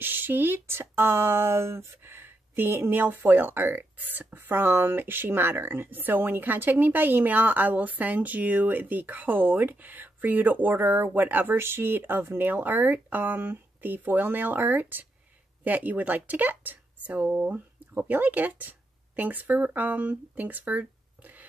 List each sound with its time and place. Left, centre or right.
0.0 s speech: right